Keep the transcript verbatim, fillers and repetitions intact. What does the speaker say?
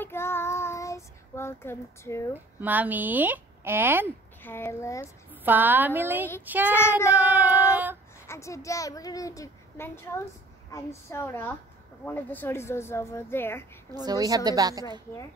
Hi guys, welcome to Mommy and Kayla's Family Channel. And today we're gonna do Mentos and soda. One of the sodas is over there. And one of the So we have the back. sodas is right here.